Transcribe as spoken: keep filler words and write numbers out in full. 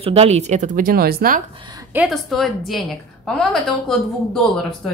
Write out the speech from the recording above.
Удалить этот водяной знак. Это стоит денег. По-моему, это около двух долларов стоит.